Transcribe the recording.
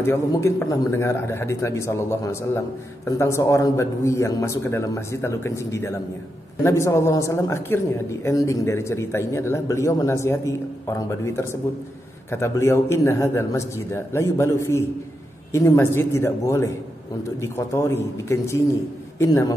Allah mungkin pernah mendengar ada hadis Nabi SAW tentang seorang badui yang masuk ke dalam masjid lalu kencing di dalamnya. Nabi SAW akhirnya di ending dari cerita ini adalah beliau menasihati orang badui tersebut. Kata beliau, inna hadzal masjida la yubalu fih. Ini masjid tidak boleh untuk dikotori, dikencingi. Inna.